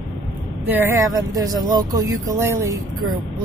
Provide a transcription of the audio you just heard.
There's a local ukulele group,